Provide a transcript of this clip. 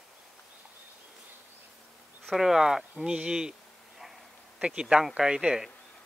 それは二次的段階で。